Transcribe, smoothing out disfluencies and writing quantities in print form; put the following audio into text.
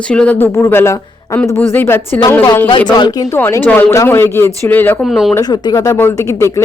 ছিল তা দুপুরবেলা, আমি তো বুঝতেই পারছিলাম না গঙ্গার জল কিন্তু অনেক নোংরা হয়ে গিয়েছিল। এরকম নোংরা সত্যি কথা বলতে কি দেখলে।